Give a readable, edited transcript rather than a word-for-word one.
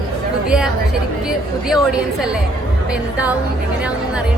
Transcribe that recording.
ശരിക്ക് പുതിയ ഓഡിയൻസ് അല്ലേ, അപ്പം എന്താവും എങ്ങനെയാവും.